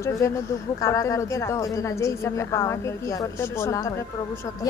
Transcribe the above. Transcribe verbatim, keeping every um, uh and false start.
যেন দুঃখভোগ করতে লজ্জিত হবে না, যে হিসাবে আমাকে কি করতে বলা হয়। প্রভু।